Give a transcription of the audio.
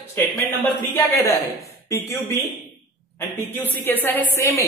Statement number 3 क्या कह रहा है? PQB and PQC कैसा है? सेम है।